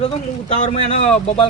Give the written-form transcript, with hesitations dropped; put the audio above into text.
તો હું ઉતાવળમાં એનો બબાલ.